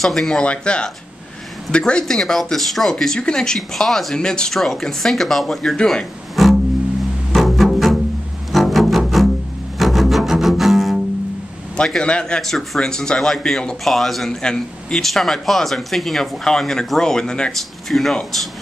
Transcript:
Something more like that. The great thing about this stroke is you can actually pause in mid-stroke and think about what you're doing. Like in that excerpt, for instance, I like being able to pause, and each time I pause, I'm thinking of how I'm going to grow in the next few notes.